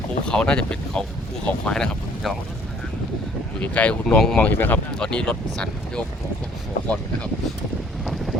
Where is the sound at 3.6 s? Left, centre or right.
Centre.